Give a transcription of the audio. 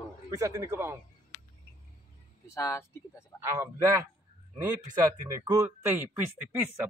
Bisa dinego, Pak Om? Bisa sedikit aja, Pak. Alhamdulillah. Ini bisa dinego tipis-tipis.